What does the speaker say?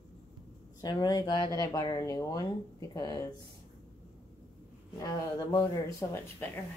So I'm really glad that I bought her a new one because now the motor is so much better.